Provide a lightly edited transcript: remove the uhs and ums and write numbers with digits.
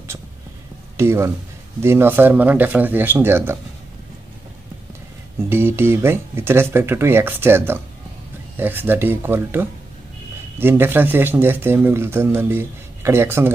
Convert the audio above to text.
T1. దీన్ని ఒకసారి మనం డిఫరెన్సియేషన్ చేద్దాం. Dt by with respect to x చేద్దాం. X that equal to, దీన్ని డిఫరెన్సియేషన్ చేస్తే ఏం మిగులుతుందండి? ఇక్కడ ఎక్స్ ఉంది.